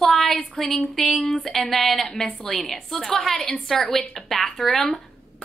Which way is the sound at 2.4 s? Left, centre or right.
Centre.